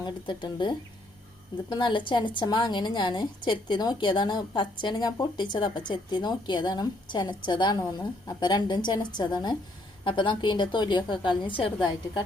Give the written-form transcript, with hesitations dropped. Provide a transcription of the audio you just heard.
എടുത്തിട്ടുണ്ട്. ഇതിപ്പോൾ നല്ല ചെനച്ച മാങ്ങയാണ്. ഞാൻ ചെത്തി നോക്കിയതാണ്. പച്ചയാണ് ഞാൻ പൊട്ടിച്ചത്. അപ്പം ചെത്തി നോക്കിയതാണ് ചെനച്ചതാണോന്ന്. അപ്പം രണ്ടും ചെനച്ചതാണ്. അപ്പം നമുക്ക് ഇതിന്റെ തൊലിയൊക്കെ കളഞ്ഞ് ചെറുതായിട്ട്.